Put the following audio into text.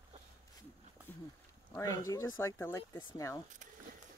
Orange, you just like to lick the snow.